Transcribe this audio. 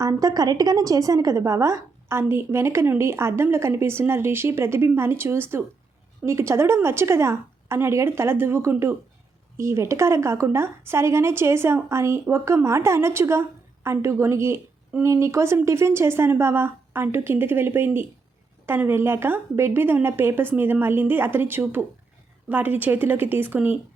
అంతా కరెక్ట్గానే చేశాను కదా బావా అంది వెనక నుండి అద్దంలో కనిపిస్తున్న రిషి ప్రతిబింబాన్ని చూస్తూ. నీకు చదవడం వచ్చు కదా అని అడిగాడు తల దువ్వుకుంటూ. ఈ వెటకారం కాకుండా సరిగానే చేశావు అని ఒక్క మాట అనొచ్చుగా అంటూ గొనిగి, నేను నీకోసం టిఫిన్ చేస్తాను బావా అంటూ కిందకి వెళ్ళిపోయింది. తను వెళ్ళాక బెడ్ మీద ఉన్న పేపర్స్ మీద మళ్ళింది అతని చూపు. వాటిని చేతిలోకి తీసుకుని.